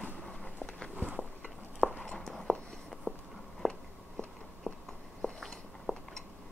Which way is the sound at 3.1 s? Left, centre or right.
Left.